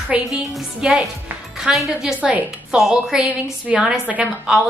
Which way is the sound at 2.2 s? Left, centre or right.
Centre.